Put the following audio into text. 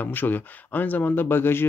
Yapmış oluyor. Aynı zamanda bagajı.